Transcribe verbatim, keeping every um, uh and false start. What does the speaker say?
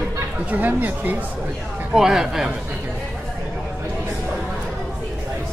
Did you hand me a case? Oh, I have, I have it. Okay.